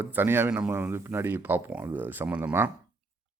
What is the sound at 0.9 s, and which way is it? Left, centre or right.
Speech, right.